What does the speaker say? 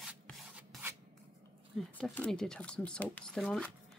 Yeah, definitely did have some salt still on it.